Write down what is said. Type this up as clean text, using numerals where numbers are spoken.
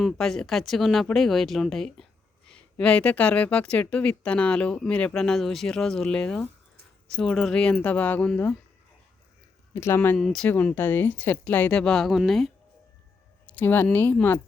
కచ్చిగా ఉన్నప్పుడు ఇగో ఇట్లుంటాయి. ఇవైతే కరివేపాకు చెట్టు విత్తనాలు. మీరు ఎప్పుడన్నా చూసిర్రో చూడలేదో చూడుర్రి ఎంత బాగుందో. ఇట్లా మంచిగా ఉంటుంది. చెట్లు అయితే బాగున్నాయి. ఇవన్నీ మా.